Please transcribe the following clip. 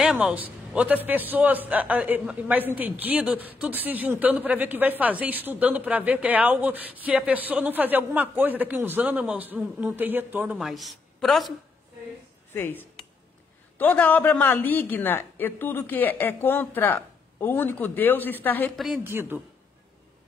Irmãos? Outras pessoas mais entendido, tudo se juntando para ver o que vai fazer, estudando para ver que é algo, se a pessoa não fazer alguma coisa daqui uns anos, irmãos, não tem retorno mais. Próximo. 6. Toda obra maligna e tudo que é contra o único Deus está repreendido.